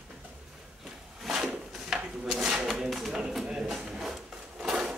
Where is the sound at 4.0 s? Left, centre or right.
Centre.